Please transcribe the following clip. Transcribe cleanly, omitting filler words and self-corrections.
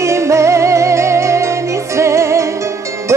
Meni sve.